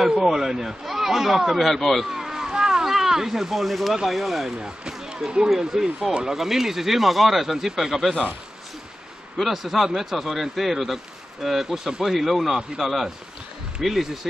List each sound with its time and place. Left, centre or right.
0.0 s speech: centre
2.0 s speech: centre
4.6 s speech: centre
9.4 s speech: centre